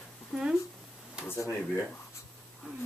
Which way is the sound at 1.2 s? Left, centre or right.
Left.